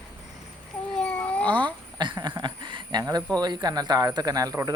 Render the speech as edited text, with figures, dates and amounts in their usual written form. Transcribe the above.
ആ ഞങ്ങളിപ്പോൾ ഈ കനാൽ, താഴത്തെ കനാൽ റോഡ്.